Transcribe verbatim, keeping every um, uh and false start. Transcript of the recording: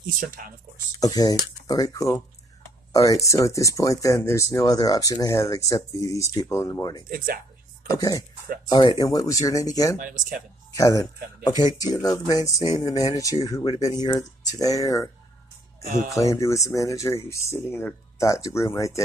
Eastern time, of course. Okay. All right, cool. All right, so at this point, then, there's no other option I have except these people in the morning. Exactly. Okay. Correct. All right, and what was your name again? My name was Kevin. Kevin. Kevin, yeah. Okay, do you know the man's name, the manager who would have been here today, or who Uh, claimed he was the manager? He's sitting in the, that room right there.